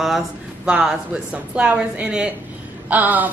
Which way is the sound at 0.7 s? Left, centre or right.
Centre.